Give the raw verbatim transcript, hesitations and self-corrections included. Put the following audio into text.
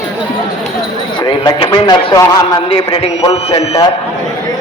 Shri Lakshmi Narasimha Nandi breeding bull centre.